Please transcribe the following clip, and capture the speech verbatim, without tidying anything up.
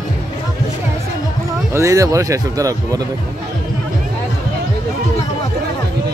এই যে পরে শেষ হোক, দাঁড়াও একটু পরে দেখো।